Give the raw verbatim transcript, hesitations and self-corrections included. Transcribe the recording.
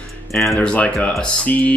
And there's like a, a C.